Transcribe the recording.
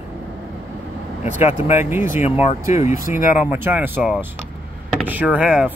It's got the magnesium mark too. You've seen that on my China saws. You sure have.